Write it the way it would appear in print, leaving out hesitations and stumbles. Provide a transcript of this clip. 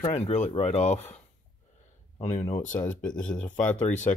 Try and drill it right off. I don't even know what size bit this is, a 5/32.